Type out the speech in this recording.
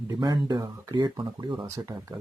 Demand create பண்ணக்கூடிய ஒரு அசெட்டாக இருக்குது.